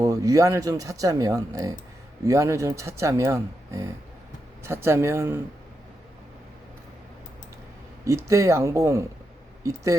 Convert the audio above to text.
위안을 좀 찾자면, 위안을 좀 찾자면, 이때 양봉, 이때.